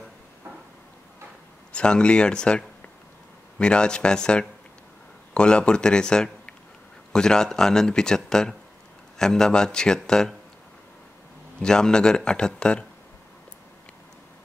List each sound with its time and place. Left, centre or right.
1.7 s speech: centre
11.6 s speech: centre